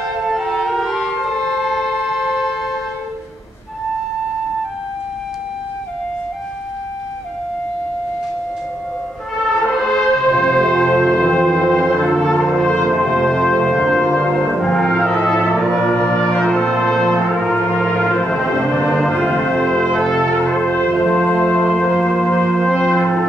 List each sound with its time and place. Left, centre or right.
0.2 s music: centre
9.5 s music: centre
11.0 s music: centre
11.2 s music: centre
11.8 s music: centre
12.1 s music: centre
12.5 s brass instrument: centre
15.4 s brass instrument: centre
15.9 s brass instrument: centre
18.0 s music: centre
19.9 s brass instrument: centre
20.6 s brass instrument: left
21.5 s music: centre
22.2 s brass instrument: centre